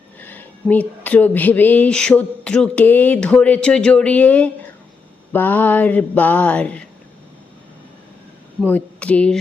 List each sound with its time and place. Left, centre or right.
0.2 s speech: centre
8.6 s speech: centre